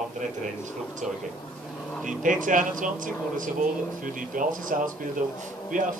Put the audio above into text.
Andere Trainingsflugzeuge. Die PC-21 wurde sowohl für die Basisausbildung wie auch